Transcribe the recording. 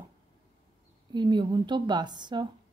il mio punto basso.